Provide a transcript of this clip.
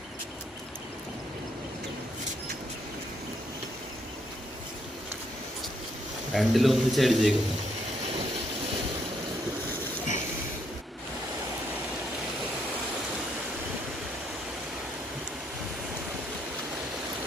രണ്ടിലൊന്നിച്ചടിച്ചേക്കുന്നത്.